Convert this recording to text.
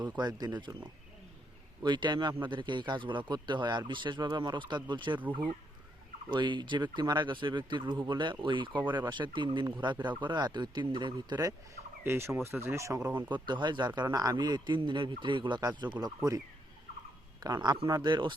ওই কয়েকদিনের জন্য। ওই টাইমে আপনাদেরকে এই কাজগুলো করতে হয়। আর বিশেষভাবে আমার ওস্তাদ বলছে, রুহু ওই যে ব্যক্তি মারা গেছে ওই ব্যক্তির রুহু বলে ওই কবরের পাশে 3 দিন ঘোরাফেরা করে, আর ওই 3 দিনের ভিতরে এই সমস্ত জিনিস সংগ্রহণ করতে হয়। যার কারণে আমি এই 3 দিনের ভিতরে এইগুলো কাজগুলো করি। কারণ আপনাদের।